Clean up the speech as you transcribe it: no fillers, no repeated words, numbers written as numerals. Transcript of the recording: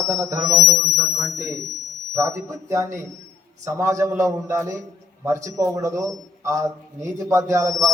సనాతన ధర్మంలో ఉన్నటువంటి ప్రాతిపత్యాన్ని సమాజంలో ఉండాలి, మర్చిపోకూడదు. ఆ నీతి పద్యాల ద్వారా.